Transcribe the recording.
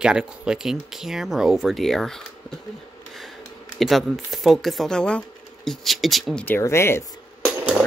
Got a clicking camera over there. It doesn't focus all that well. There it is.